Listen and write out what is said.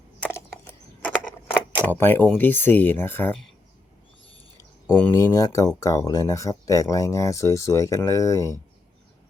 ต่อไปองค์ที่ 4 นะครับ องค์นี้เนื้อเก่าๆเลยนะครับ แตกลายงาสวยๆกันเลย